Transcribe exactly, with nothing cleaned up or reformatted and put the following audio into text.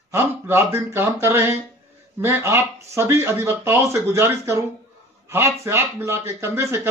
हम रात दिन काम कर रहे हैं। मैं आप सभी अधिवक्ताओं से गुजारिश करूं, हाथ से हाथ मिला के, कंधे से।